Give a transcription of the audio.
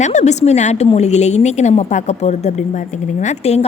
நம்ம பிஸ்மி நாட்டு மூலிகையில் இன்றைக்கி நம்ம பார்க்க போகிறது அப்படின்னு பார்த்துக்கிட்டிங்கன்னா தேங்காய்.